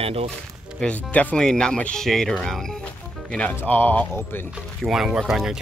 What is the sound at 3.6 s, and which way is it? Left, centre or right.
Speech, left.